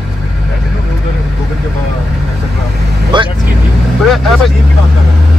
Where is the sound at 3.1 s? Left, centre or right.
Centre.